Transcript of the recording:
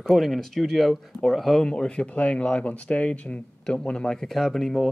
Recording in a studio or at home, or if you're playing live on stage and don't want to mic a cab anymore.